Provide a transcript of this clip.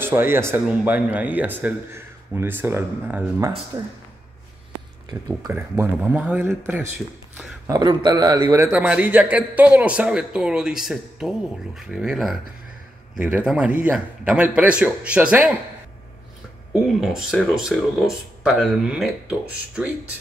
Eso ahí, hacerle un baño ahí, unírselo al master. ¿Qué tú crees? Bueno, vamos a ver el precio. Vamos a preguntarle a la libreta amarilla, que todo lo sabe, todo lo dice, todo lo revela. Libreta amarilla, dame el precio. Shazam. 1002 Palmetto Street.